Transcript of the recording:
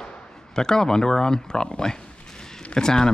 That girl have underwear on? Probably. It's anime.